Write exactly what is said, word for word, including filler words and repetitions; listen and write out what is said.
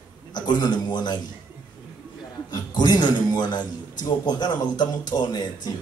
Akũrinũ nĩ muonagio, akũrinũ nĩ muonagio, tiga kũhakana maguta mũtonetio.